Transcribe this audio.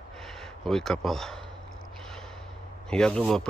Выкопал. Я думал,